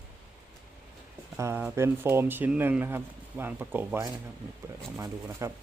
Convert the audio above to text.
เป็นโฟมชิ้นหนึ่งนะครับ วางประกบไว้นะครับเปิดออกมาดูนะครับ